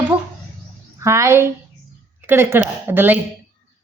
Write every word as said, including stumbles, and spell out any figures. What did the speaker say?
Hi. ఇక్కడ ఇక్కడ the light.